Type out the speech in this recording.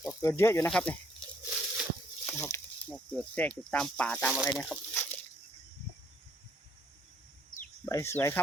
ก็เกิดเยอะอยู่นะครับนี่ นะครับมาเกิดแทรกอยู่ตามป่าตามอะไรเนี่ยครับ ใบสวยครับ